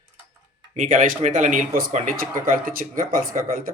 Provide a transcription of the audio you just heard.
మీకు ఎలా ఇష్టమైతే అలా నీళ్ళు పోసుకోండి. చిక్క కలితే చిక్కగా, పలసగా కలితే.